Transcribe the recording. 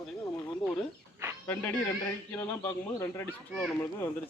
பார்த்தீங்கன்னா நமக்கு வந்து ஒரு 2 அடி 2.5 அடி கீழெல்லாம் பார்க்கும்போது 2.5 அடி சுற்றளவு நம்மளுக்கு வந்துருச்சு.